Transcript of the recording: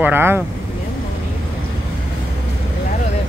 Decorado. Bien bonito. Claro, de